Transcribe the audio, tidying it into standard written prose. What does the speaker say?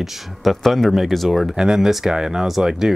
the Thunder Megazord, and then this guy. And I was like, dude,